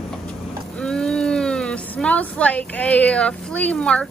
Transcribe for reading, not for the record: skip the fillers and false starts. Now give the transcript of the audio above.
Smells like a flea market.